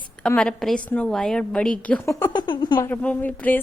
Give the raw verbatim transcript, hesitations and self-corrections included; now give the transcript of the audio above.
અમારા પ્રેસનો વાયર બળી ગયો. મારા મમ્મી પ્રેસ.